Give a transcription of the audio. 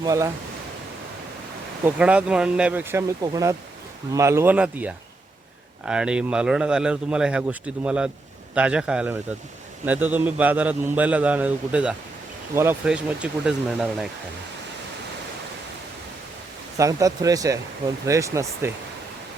तुम्हाला कोकणात म्हणण्यापेक्षा मी कोकणात मालवणात या आणि मालवणात आल्यावर तुम्हाला ह्या गोष्टी तुम्हाला ताज्या खायला मिळतात. नाहीतर तुम्ही बाजारात मुंबईला जा, नाही कुठे जा, तुम्हाला फ्रेश मच्छी कुठेच मिळणार नाही खायला. सांगतात फ्रेश आहे, पण फ्रेश नसते.